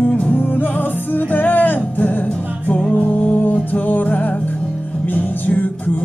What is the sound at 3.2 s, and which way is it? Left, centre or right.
Music, left.